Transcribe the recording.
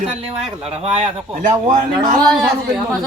લેવા આયા કે લડવા આયા છો કો? એટલે આ ઓને મારવાનું ચાલુ કરી.